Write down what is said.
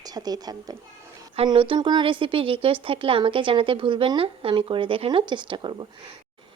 সাথেই থাকবেন। আর নতুন কোনো রেসিপির রিকোয়েস্ট থাকলে আমাকে জানাতে ভুলবেন না, আমি করে দেখানোর চেষ্টা করব।